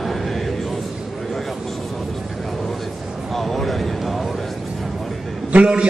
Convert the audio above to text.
Madre de Dios, ruega por nosotros pecadores, ahora y en la hora de nuestra muerte. Gloria.